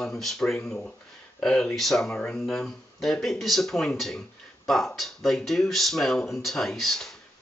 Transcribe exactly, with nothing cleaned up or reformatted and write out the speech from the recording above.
Of spring or early summer, and um, they're a bit disappointing, but they do smell and taste.